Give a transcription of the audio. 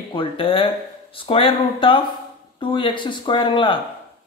Equal to square root of 2x ஸ்கொயருங்களா?